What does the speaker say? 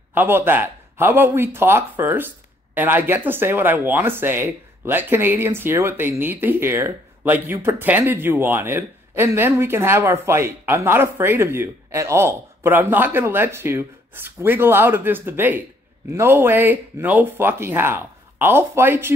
How about that? How about we talk first, and I get to say what I want to say, let Canadians hear what they need to hear, like you pretended you wanted, and then we can have our fight. I'm not afraid of you at all, but I'm not going to let you squiggle out of this debate. No way, no fucking how. I'll fight you.